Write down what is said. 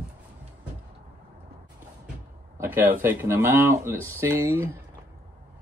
Okay, I've taken them out. Let's see.